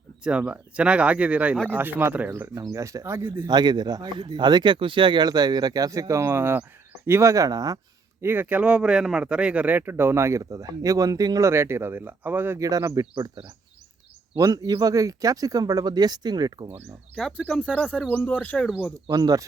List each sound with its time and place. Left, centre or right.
0.3 s speech: centre
2.6 s speech: right
3.4 s speech: right
8.2 s speech: right
8.6 s speech: centre; by 10.4 s right
10.4 s speech: right
11.3 s speech: right
12.5 s speech: right
17.2 s speech: centre; by 18.5 s left
19.0 s speech: right